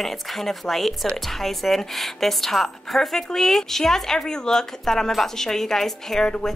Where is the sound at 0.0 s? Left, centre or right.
Centre.